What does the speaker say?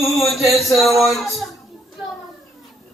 انتثرت.